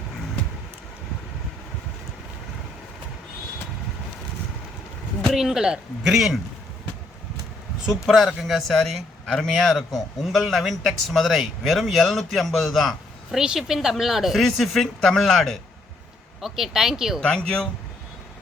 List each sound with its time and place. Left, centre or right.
5.3 s a man's voice: centre
7.9 s a man's voice: centre
17.2 s speech: centre